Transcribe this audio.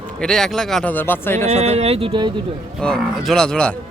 এটা 1,08,000। বাচ্চা এটার সাথে? এই দুটো, এই দুটো। ও, জোড়া জোড়া।